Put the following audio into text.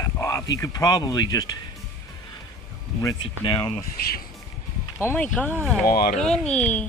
Off. You could probably just rinse it down with Oh my God, water. Kenny.